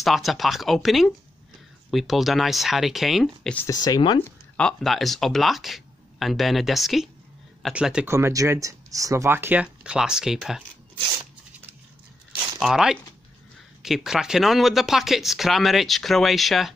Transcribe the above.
Starter pack opening. We pulled a nice Harry Kane. It's the same one. Oh, that is Oblak and Bernardeschi. Atletico Madrid, Slovakia, class keeper. All right. Keep cracking on with the packets. Kramaric, Croatia.